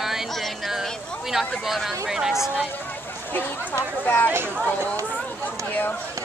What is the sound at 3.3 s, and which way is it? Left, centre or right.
Speech, left.